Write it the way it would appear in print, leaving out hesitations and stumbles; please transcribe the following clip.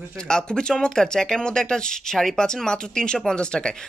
খুবই চমৎকার চেকের মধ্যে একটা শাড়ি পাচ্ছেন মাত্র 350 টাকায়।